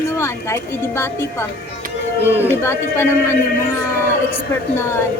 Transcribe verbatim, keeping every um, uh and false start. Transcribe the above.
Kahit i-debate pa. Mm. I-debate pa ng ano, mga expert na ano.